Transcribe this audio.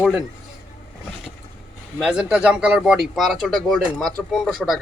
Golden magenta জাম colour body, পার আঁচলটা golden, মাত্র 1500 টাকা।